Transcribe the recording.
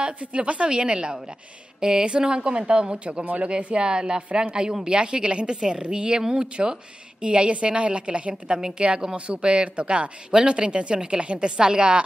Lo pasa bien en la obra. Eso nos han comentado mucho, como lo que decía la Fran, hay un viaje que la gente se ríe mucho y hay escenas en las que la gente también queda como súper tocada. Igual nuestra intención no es que la gente salga.